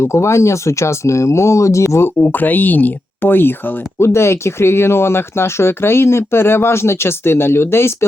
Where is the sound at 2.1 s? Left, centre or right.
Left.